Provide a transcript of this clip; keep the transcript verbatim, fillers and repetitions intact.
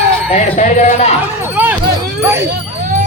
Side side జరగండి.